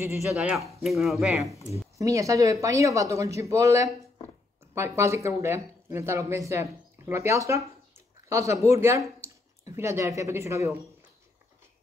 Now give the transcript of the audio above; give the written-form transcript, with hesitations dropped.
Dice dai, vengono bene. Mini assaggio del panino fatto con cipolle quasi crude, in realtà l'ho messe sulla piastra, salsa burger e Philadelphia perché ce l'avevo.